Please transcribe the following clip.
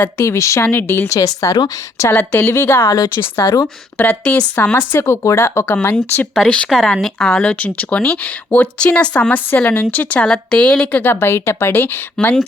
ప్రతి విషయాన్ని డీల్ చేస్తారు. చాలా తెలివిగా ఆలోచిస్తారు. ప్రతి సమస్యకు కూడా ఒక మంచి పరిష్కారాన్ని ఆలోచించుకొని వచ్చిన సమస్యల నుంచి చాలా తేలికగా బయటపడి మంచి.